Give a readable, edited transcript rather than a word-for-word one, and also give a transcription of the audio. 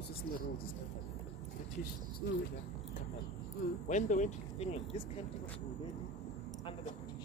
Cecil Rhodes' company, British Australia Company. When they went to England, this country was already under the British.